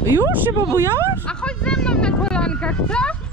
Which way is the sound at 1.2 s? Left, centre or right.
Left.